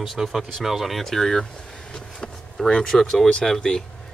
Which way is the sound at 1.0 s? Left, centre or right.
Centre.